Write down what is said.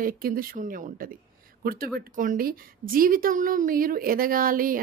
ఎక్కింది శూన్యం ఉంటుంది. గుర్తుపెట్టుకోండి, జీవితంలో మీరు ఎదగాలి.